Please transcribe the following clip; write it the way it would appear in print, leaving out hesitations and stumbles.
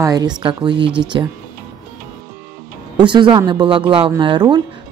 Айрис, как вы видите. У Сюзанны была главная роль.